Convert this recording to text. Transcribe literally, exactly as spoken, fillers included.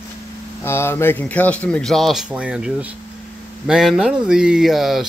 Uh, making custom exhaust flanges. Man, none of the uh,